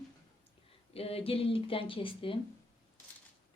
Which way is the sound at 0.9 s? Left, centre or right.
Left.